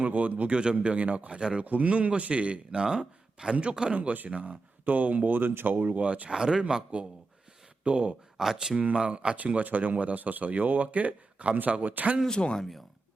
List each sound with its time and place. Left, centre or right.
0.0 s speech: right
0.5 s speech: right
1.4 s speech: right
1.6 s speech: right; by 3.5 s centre
3.5 s speech: right
6.3 s speech: centre
6.6 s speech: right
8.4 s speech: centre
9.0 s speech: right
9.4 s speech: right
12.3 s speech: left